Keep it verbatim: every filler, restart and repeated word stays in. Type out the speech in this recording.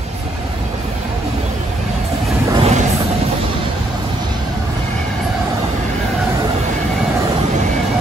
(no speech)